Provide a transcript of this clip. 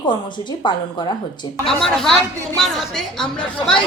কর্মসূচি পালন করা হচ্ছে। আমার হাত তোমার হাতে, আমরা সবাই।